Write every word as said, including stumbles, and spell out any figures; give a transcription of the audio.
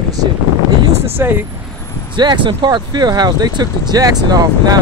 And shit. It used to say Jackson Park Fieldhouse. They took the Jackson off. Now.